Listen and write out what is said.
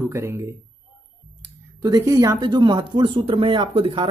करेंगे। तो देखिए यहाँ पे जो महत्वपूर्ण सूत्र मैं आपको दिखा रहा